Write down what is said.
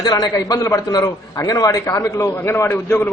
ప్రజలు అనేక ఇబ్బందులు పడుతున్నారు. అంగన్వాడీ కార్మికులు, అంగన్వాడీ ఉద్యోగులు.